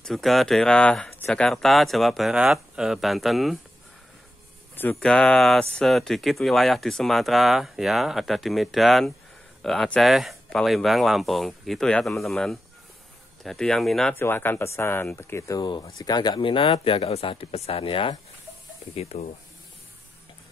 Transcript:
Juga daerah Jakarta, Jawa Barat, Banten, juga sedikit wilayah di Sumatera ya, ada di Medan, Aceh, Palembang, Lampung, begitu ya teman-teman. Jadi yang minat silahkan pesan begitu. Jika nggak minat ya nggak usah dipesan ya, begitu.